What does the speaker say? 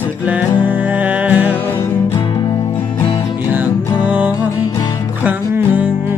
สุดแล้ว อย่างน้อยครั้งหนึ่ง